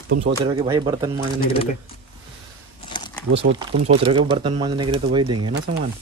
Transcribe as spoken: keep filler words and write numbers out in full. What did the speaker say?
तुम सोच रहे हो कि भाई बर्तन मांजने के लिए तो वो सोच तुम सोच रहे हो कि बर्तन मांजने के लिए तो वही देंगे ना सामान।